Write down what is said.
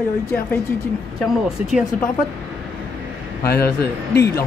有一架飞机降落，17:18，还是立荣。